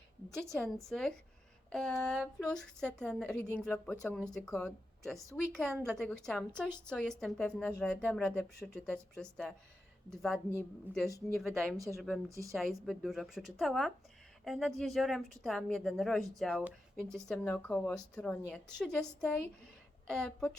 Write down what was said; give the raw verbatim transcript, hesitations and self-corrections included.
Dziecięcych. E, plus chcę ten reading vlog pociągnąć tylko przez weekend, dlatego chciałam coś, co jestem pewna, że dam radę przeczytać przez te dwa dni, gdyż nie wydaje mi się, żebym dzisiaj zbyt dużo przeczytała. E, Nad jeziorem przeczytałam jeden rozdział, więc jestem na około stronie trzydziestej. E, Po